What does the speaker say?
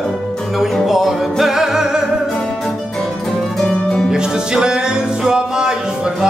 Não importa, neste silêncio há mais verdade.